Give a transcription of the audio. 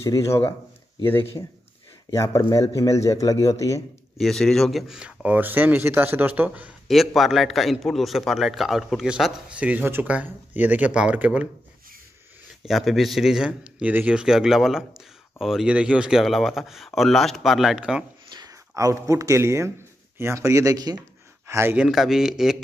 Series होगा। ये देखिए यहाँ पर मेल फीमेल जैक लगी होती है, ये सीरीज हो गया। और सेम इसी तरह से दोस्तों एक पारलाइट का इनपुट दूसरे पारलाइट का आउटपुट के साथ सीरीज हो चुका है। ये देखिए पावर केबल यहाँ पे भी सीरीज है, ये देखिए उसके अगला वाला, और ये देखिए उसके अगला वाला। और लास्ट पारलाइट का आउटपुट के लिए यहाँ पर ये देखिए हाइगेन का भी एक।